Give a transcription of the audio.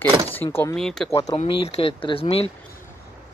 Que 5000, que 4000, que 3000.